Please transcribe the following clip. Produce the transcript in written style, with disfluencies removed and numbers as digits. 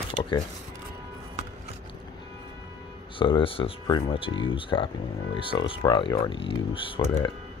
Okay. So this is pretty much a used copy anyway, so it's probably already used for that.